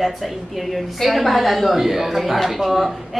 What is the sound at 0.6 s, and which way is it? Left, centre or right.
A woman's voice, centre.